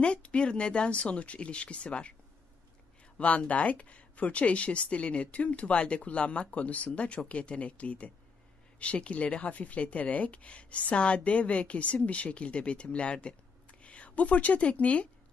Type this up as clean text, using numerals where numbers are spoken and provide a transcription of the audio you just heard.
Net bir neden sonuç ilişkisi var. Van Dyck, fırça işi stilini tüm tuvalde kullanmak konusunda çok yetenekliydi. Şekilleri hafifleterek sade ve kesin bir şekilde betimlerdi. Bu fırça tekniği